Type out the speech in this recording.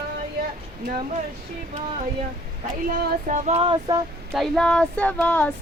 నమః శివాయ కైలాసవాస కైలాసవాస.